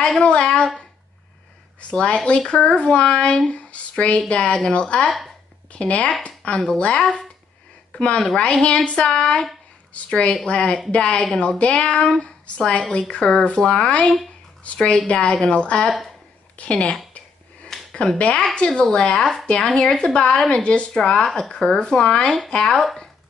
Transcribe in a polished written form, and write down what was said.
Diagonal out, slightly curved line, straight diagonal up, connect on the left, come on the right hand side, straight diagonal down, slightly curved line, straight diagonal up, connect. Come back to the left, down here at the bottom, and just draw a curved line out.